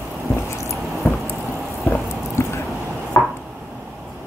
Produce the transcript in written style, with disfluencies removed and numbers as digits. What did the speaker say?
(no speech)